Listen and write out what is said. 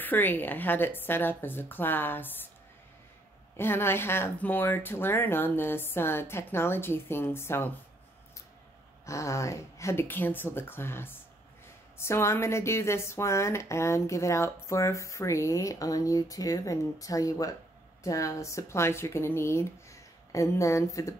Free. I had it set up as a class, and I have more to learn on this technology thing, so I had to cancel the class. So I'm going to do this one and give it out for free on YouTube and tell you what supplies you're going to need. And then for the